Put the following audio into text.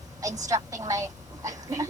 Instructing my